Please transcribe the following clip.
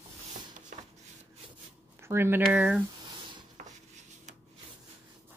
Perimeter.